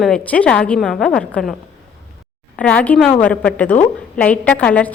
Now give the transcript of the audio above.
வச்சு ராகி மாவை வறுக்கணும். ராகி மாவு வறுப்பட்டதும் லைட்டாக கலர்.